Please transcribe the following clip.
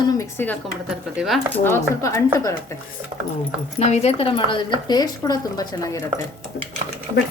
ಮಿಕ್ಸಿಗೆ ಹಾಕೊಂಡ್ಬಿಡ್ತಾರೆ ಪ್ರತಿಭಾ, ಅವಾಗ ಸ್ವಲ್ಪ ಅಂಟು ಬರುತ್ತೆ. ನಾವು ಇದೇ ಥರ ಮಾಡೋದ್ರಿಂದ ಟೇಸ್ಟ್ ಕೂಡ ತುಂಬ ಚೆನ್ನಾಗಿರುತ್ತೆ. ಬಟ್.